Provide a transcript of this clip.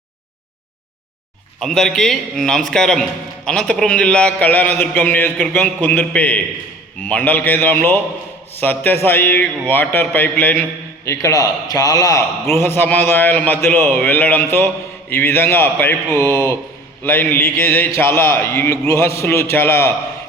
అందరికీ నమస్కారం. అనంతపురం జిల్లా కళ్యాణదుర్గం నియోజకవర్గం కుందుర్పి మండల కేంద్రంలో సత్యసాయి water pipe line ఇక్కడ చాలా గృహ సముదాయాల మధ్యలో వెళ్ళడంతో ఈ విధంగా pipe line leakage అయ్యి చాలా ఇల్లు గృహస్థులు చాలా.